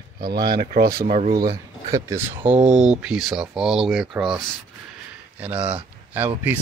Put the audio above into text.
A line across with my ruler. Cut this whole piece off all the way across. And I have a piece